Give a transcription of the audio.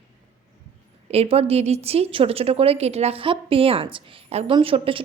এরপর দিয়ে দিচ্ছি ছোটো ছোটো করে কেটে রাখা পেঁয়াজ, একদম ছোট্ট ছোটো।